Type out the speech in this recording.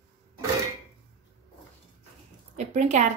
എപ്പോഴും ക്യാരറ്റ്.